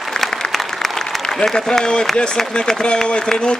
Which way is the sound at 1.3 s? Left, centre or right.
Centre.